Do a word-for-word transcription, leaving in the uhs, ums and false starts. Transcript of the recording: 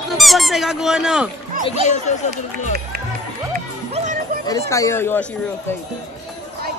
What the fuck they got going on? Hey, Kyle, say what's up to the vlog. Hey, this Kyle, y'all, she real fake, though.